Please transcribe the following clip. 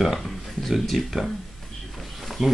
The Deep. Donc